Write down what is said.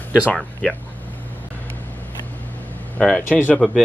Disarm, yeah. All right, changed up a bit.